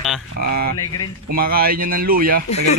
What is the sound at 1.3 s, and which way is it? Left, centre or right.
Speech, right.